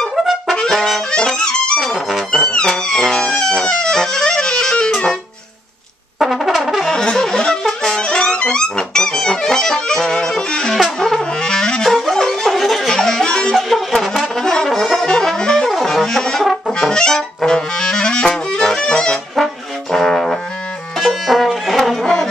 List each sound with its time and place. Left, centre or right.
0.7 s brass instrument: centre
1.1 s music: centre
1.8 s music: centre
2.4 s music: centre
2.7 s music: centre
6.1 s brass instrument: centre
6.9 s music: centre
13.6 s brass instrument: centre
15.2 s saxophone: centre
15.7 s music: centre
16.7 s clarinet: centre
21.0 s music: centre
22.0 s music: centre